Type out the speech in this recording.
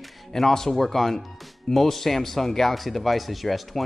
and also work on most Samsung Galaxy devices, your S20,